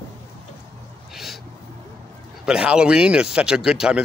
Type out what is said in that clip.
But Halloween is such a good time of